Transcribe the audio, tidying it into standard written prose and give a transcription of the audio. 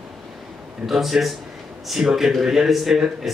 Entonces, si lo que debería de ser es